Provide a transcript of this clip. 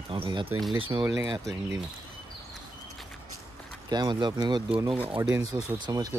या तो इंग्लिश में बोलने का या तो हिंदी में। क्या है मतलब अपने को दोनों ऑडियंस को सोच समझ के।